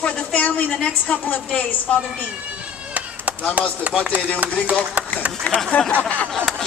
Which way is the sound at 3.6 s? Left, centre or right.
Right.